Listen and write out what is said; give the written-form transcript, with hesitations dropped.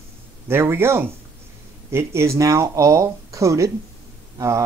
There we go. It is now all coated.